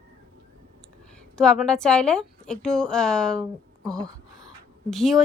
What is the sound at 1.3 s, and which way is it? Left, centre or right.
A woman's voice, centre.